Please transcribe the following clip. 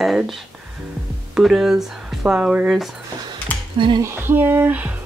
Edge, Buddhas, flowers. And then in here,